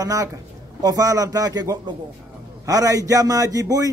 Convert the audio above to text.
Naaka, o faalantaake goɗɗo goo. Haray jamaaji buy.